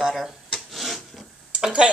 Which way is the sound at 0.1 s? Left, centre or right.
Centre.